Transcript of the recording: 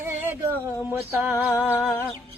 ગમતા.